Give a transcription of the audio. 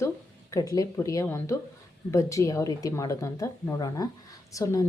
ಕಡಲೆಪುರಿಯ ಒಂದು ಬಜ್ಜಿ ಯಾವ ರೀತಿ ಮಾಡೋದು ಅಂತ ನೋಡೋಣ. ಸೊ ನಾನು.